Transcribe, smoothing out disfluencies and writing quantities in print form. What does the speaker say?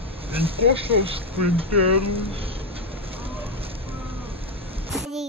Encosta os pentelos.